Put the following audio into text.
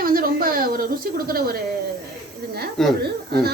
வந்து ரொம்ப ஒரு ருசி கொடுக்குற ஒரு இதுங்க பொருள்.